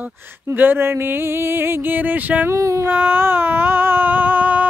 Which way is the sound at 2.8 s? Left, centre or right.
Right.